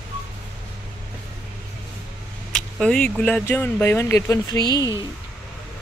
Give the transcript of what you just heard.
ఓయ్ gulab jamun buy one get one free.